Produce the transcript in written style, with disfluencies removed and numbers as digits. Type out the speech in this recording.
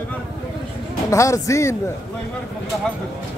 نهار زين. الله يبارك فيك، الله يحفظك.